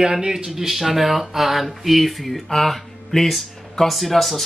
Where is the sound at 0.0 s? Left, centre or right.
Centre.